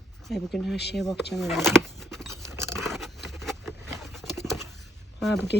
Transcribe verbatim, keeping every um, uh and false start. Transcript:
Ay bugün her şeye bakacağım herhalde. Ha bu.